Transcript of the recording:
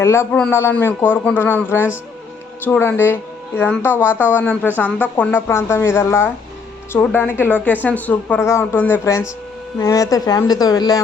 ఎల్లప్పుడూ ఉండాలని మేము కోరుకుంటున్నాం ఫ్రెండ్స్. చూడండి, ఇదంతా వాతావరణం ఫ్రెండ్స్, అంతా కొండ ప్రాంతం. ఇదల్లా చూడడానికి లొకేషన్ సూపర్గా ఉంటుంది ఫ్రెండ్స్. మేమైతే ఫ్యామిలీతో వెళ్ళాము.